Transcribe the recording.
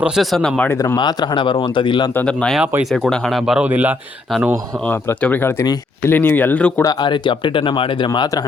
ಪ್ರೊಸೆಸನ್ನು ಮಾಡಿದರೆ ಮಾತ್ರ ಹಣ ಬರುವಂಥದ್ದು. ಇಲ್ಲ ಅಂತಂದರೆ ನಯಾ ಪೈಸೆ ಕೂಡ ಹಣ ಬರೋದಿಲ್ಲ. ನಾನು ಪ್ರತಿಯೊಬ್ಬರಿಗೆ ಹೇಳ್ತೀನಿ, ಇಲ್ಲಿ ನೀವು ಎಲ್ಲರೂ ಕೂಡ ಆ ರೀತಿ ಅಪ್ಡೇಟನ್ನು ಮಾಡಿದರೆ ಮಾತ್ರ.